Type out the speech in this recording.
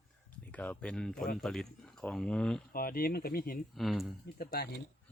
นี่ก็เป็นผลผลิตของ พอดีมันก็มีหิน อืม มีแต่ปลาหิน